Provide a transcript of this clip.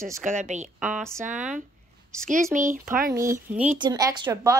This is gonna be awesome. Excuse me, pardon me, need some extra butter.